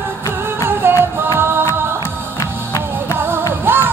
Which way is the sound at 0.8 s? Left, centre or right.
Right.